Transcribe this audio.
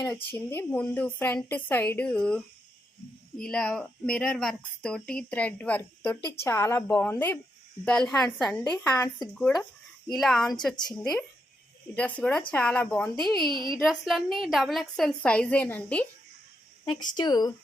వచ్చింది. ముందు front side ఇలా మిర్రర్ వర్క్స్ తోటి, థ్రెడ్ వర్క్ తోటి చాలా బాగుంది. బెల్ హ్యాండ్స్ అండి. హ్యాండ్స్ కూడా ఇలా ఆంచొచ్చింది. ఈ డ్రెస్ కూడా చాలా బాగుంది. ఈ డ్రెస్లన్నీ XXL సైజేనండి. నెక్స్ట్.